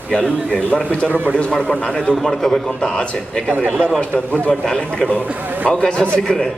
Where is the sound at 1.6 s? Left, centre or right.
Left.